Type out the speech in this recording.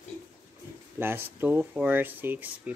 Plus 2, 4, 6,